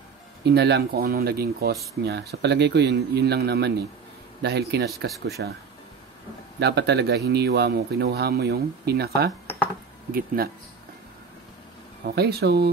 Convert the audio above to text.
Inalam kung anong naging cost niya. Sa palagay ko, yun lang naman eh. Dahil kinaskas ko siya. Dapat talaga hiniwa mo, kinuha mo yung pinaka gitna. Okay, so.